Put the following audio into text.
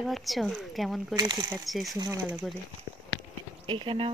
পারছো কেমন করে শেখাচ্ছে, শুনো ভালো করে। এখানে।